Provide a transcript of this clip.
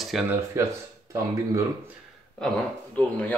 İsteyenler fiyat tam bilmiyorum ama dolunun.